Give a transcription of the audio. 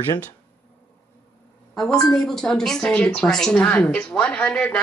I wasn't able to understand the question I heard. Is 100.